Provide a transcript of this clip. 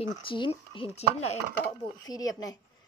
Hình 9 là em có bộ phi điệp này.